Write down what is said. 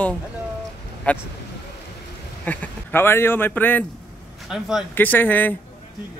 Hello. How are you, my friend? I'm fine. Kaise hai?